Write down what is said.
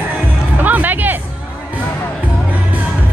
Come on, Beckett.